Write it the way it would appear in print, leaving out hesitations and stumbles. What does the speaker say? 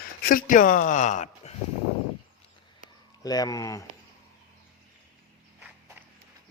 สุดยอด แรม